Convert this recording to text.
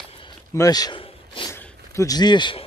Mas todos os dias.